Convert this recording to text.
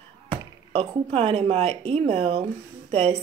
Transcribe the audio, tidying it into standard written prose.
A coupon in my email that